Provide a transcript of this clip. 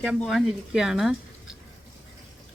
പോകാനിരിക്കുകയാണ്.